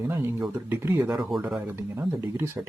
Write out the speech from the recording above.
இங்கே ஒரு டிகிரி ஏதாவது ஹோல்டராக இருந்தீங்கன்னா அந்த டிகிரி.